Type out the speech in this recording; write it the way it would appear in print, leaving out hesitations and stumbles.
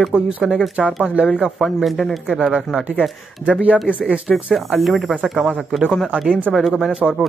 को यूज़ करने के 4-5 लेवल का फंड मेंटेन करके रखना, ठीक है। जब भी आप इस ट्रिक से अनलिमिटेड पैसा कमा सकते हो। देखो मैं अगेन से भाई देखो मैंने 100 रुपये।